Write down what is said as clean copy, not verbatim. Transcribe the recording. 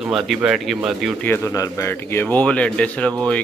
तो मादी बैठ गई, मादी उठी है तो नर बैठ गया। वो वाले अंडे सिर्फ वो।